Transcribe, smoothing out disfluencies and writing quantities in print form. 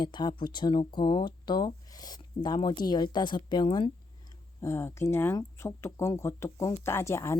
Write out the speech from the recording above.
다 붙여놓고 또 나머지 15병은 그냥 속뚜껑 겉뚜껑 따지.